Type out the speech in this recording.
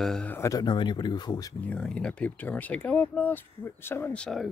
I don't know anybody with horse manure. You know, people turn around and say, go up and ask so-and-so.